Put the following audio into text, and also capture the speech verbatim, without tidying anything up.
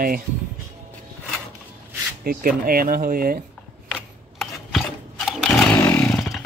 Cái kênh E nó hơi ấy.